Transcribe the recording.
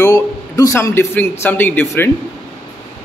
So do something different.